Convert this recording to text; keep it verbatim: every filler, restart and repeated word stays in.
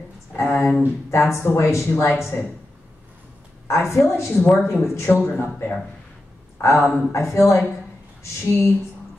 And that's the way she likes it. I feel like she's working with children up there. Um, I feel like she.